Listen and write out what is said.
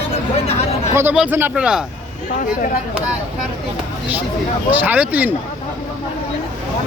কত বলছেন আপনারা? 3.5।